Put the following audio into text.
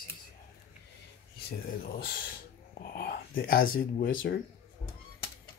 Hice de dos. Oh, The Acid Wizard.